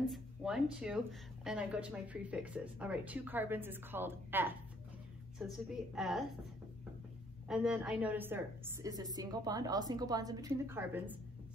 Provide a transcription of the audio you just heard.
1, 2, and I go to my prefixes. All right, 2 carbons is called eth. So this would be eth. And then I notice there is a single bond, all single bonds in between the carbons.